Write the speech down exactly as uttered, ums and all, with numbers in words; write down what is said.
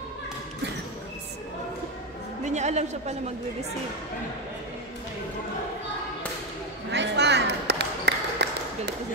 Hindi niya alam siya pala magre-receive. Nice one. Galit kasi.